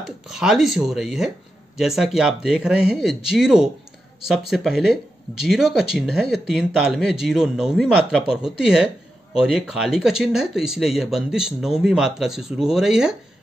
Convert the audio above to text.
खाली से हो रही है। जैसा कि आप देख रहे हैं, ये जीरो सबसे पहले जीरो का चिन्ह है, ये तीन ताल में जीरो नौवीं मात्रा पर होती है और ये खाली का चिन्ह है, तो इसलिए यह बंदिश नौवीं मात्रा से शुरू हो रही है।